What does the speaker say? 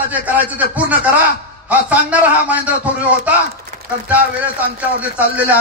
जे करायचं ते पूर्ण करा, हा सांगणारा हा महेंद्र थोरवे होता. तर त्यावेळेस आमच्यावर जे चाललेले.